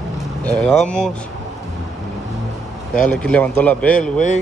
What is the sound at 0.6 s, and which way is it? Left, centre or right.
Speech, centre.